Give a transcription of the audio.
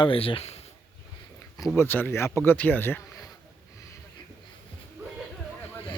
આવે છે. ખૂબ જ સારી. આ પગથિયા છે.